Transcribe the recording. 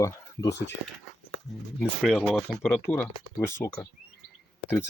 Досить несприятлива температура, висока.